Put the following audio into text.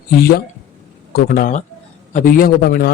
ഈയം കൊടുക്കേണ്ടതാണ്. അപ്പോൾ ഈയം കുപ്പം വേണ്ടി.